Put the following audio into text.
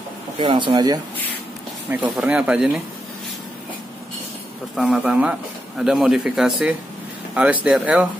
Oke, langsung aja. Makeovernya apa aja nih? Pertama-tama ada modifikasi alis DRL.